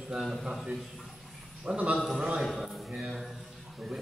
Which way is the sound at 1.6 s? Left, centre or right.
Right.